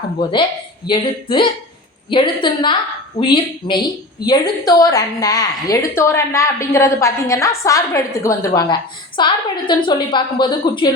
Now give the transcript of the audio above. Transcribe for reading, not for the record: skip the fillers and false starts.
பார்க்கும்போது எழுத்து, எழுத்துன்னா உயிர் மெய், எழுத்தோர் அன்ன, எழுத்தோர் அன்ன அப்படிங்கிறது பார்த்தீங்கன்னா சார்பு எழுத்துக்கு வந்துருவாங்க. சார்பு எழுத்துன்னு சொல்லி பார்க்கும்போது குற்றியல்.